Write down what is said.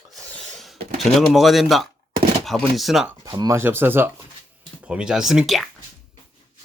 저녁을 먹어야 됩니다. 밥은 있으나 밥맛이 없어서 봄이지 않습니까?